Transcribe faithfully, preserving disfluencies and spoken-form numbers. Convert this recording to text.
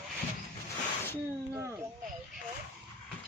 ชื่อ ตรงไหนคะ